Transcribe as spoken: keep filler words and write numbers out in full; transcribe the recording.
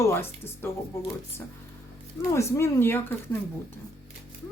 Вилазьте з того болотця. Ну, змін ніяких не буде.